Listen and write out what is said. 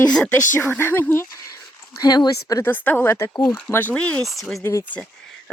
За те, що вона мені ось предоставила таку можливість. Ось дивіться.